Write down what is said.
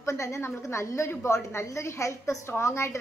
ഒപ്പം തന്നെ നമുക്ക് നല്ലൊരു ബോഡി, നല്ലൊരു ഹെൽത്ത് സ്ട്രോങ് ആയിട്ട്.